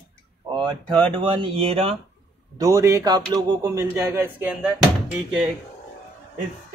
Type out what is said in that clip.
और third one ये रहा, दो रेक आप लोगों को मिल जाएगा इसके अंदर, ठीक है। इस